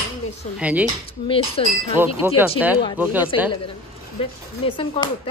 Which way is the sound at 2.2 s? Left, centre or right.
Centre.